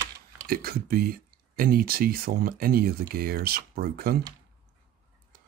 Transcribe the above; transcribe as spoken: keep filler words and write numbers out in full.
It could be any teeth on any of the gears broken.